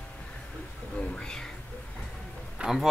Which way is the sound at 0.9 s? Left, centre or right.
Centre.